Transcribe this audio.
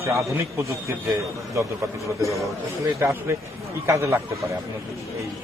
আধুনিক প্রযুক্তির যে যন্ত্রপাতিগুলোতে ব্যবহার হচ্ছে, আসলে এটা আসলে কি কাজে লাগতে পারে আপনাদের এই?